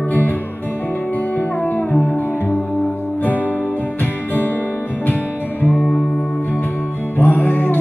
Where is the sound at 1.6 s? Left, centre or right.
Left.